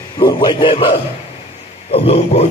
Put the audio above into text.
Mung poi ne ma. Ong poi.